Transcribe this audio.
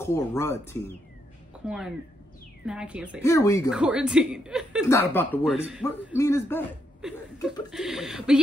Quarantine. Corn. Now I can't say. Here we go. Quarantine. It's not about the word. It's mean it's bad. But